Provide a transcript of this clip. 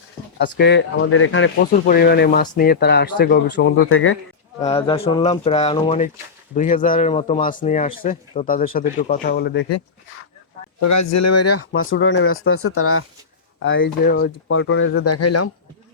আজকে আমাদের এখানে প্রচুর পরিমাণে মাছ নিয়ে তারা আসছে গভীর সমুদ্র থেকে। যা শুনলাম প্রায় আনুমানিক 2000-এর মতো মাছ নিয়ে আসছে। তো তাদের সাথে একটু কথা বলে দেখি। তো গাছ জেলে ভাইরা মাছ উঠানে ব্যস্ত আছে তারা। এই যে ওই পল্টনে যে দেখাইলাম।